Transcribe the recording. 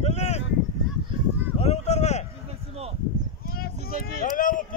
Калин! Дай удар, бе! Дай лявото!